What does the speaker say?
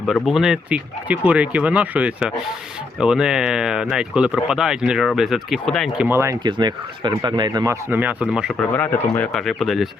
Беру. Бо вони ті кури, які виношуються, вони навіть коли пропадають, вони вже робляться такі худенькі, маленькі, з них, скажімо так, навіть на м'ясо нема що прибирати, тому я кажу, я подивлюсь.